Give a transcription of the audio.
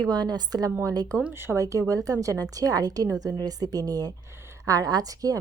One, আসসালামু আলাইকুম। সবাইকে welcome জানাচ্ছি আরেকটি নতুন রেসিপি নিয়ে। আর আজকে